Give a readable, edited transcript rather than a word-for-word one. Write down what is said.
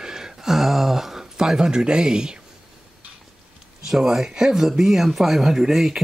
500A. So I have the BM500A